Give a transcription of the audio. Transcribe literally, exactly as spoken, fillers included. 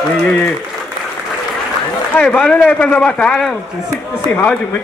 E, e, e. Aí, barulho aí pra essa batalha. Esse, esse round muito.